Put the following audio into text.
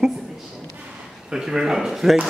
Exhibition. Thank you very much. Thanks.